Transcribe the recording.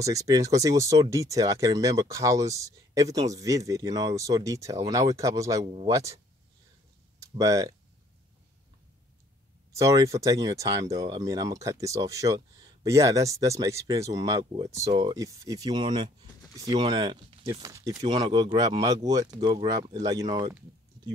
Experience, because it was so detailed. I can remember colors, everything was vivid, you know, it was so detailed. When I wake up, I was like, what? But sorry for taking your time though. I mean, I'm gonna cut this off short. But yeah, that's my experience with mugwort. So if you wanna go grab mugwort, go grab, like, you know, you.